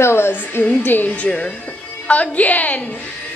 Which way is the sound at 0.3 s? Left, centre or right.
Left.